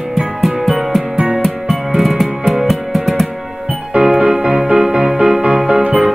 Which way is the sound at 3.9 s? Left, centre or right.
Right.